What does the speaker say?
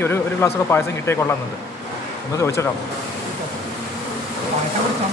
ഒരു ഗ്ലാസ് കൂടെ പായസം കിട്ടിയേ കൊള്ളാമെന്നുണ്ട്. ഒന്ന് ചോദിച്ചോക്കാം.